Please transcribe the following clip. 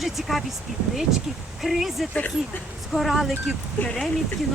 Цікаві спіднички, кризи такі з кораликів, перемітки.